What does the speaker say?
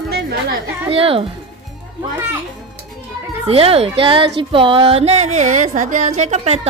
Yo. Xíu, cho chị bò nè đi, sao tiền sẽ có bài.